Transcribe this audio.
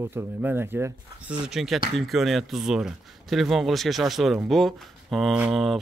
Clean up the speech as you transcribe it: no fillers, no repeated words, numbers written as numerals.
O'tirmang. Mana aka, siz uchun katta imkoniyatni zo'ri. Telefon qilishga shoshilavering. Bu.